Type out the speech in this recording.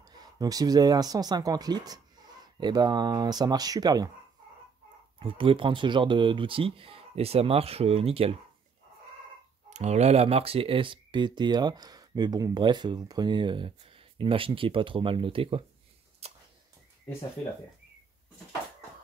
Donc si vous avez un 150 litres, eh ben, ça marche super bien. Vous pouvez prendre ce genre d'outils et ça marche nickel. Alors là, la marque c'est SPTA. Mais bon, bref, vous prenez une machine qui est pas trop mal notée, quoi. Et ça fait l'affaire.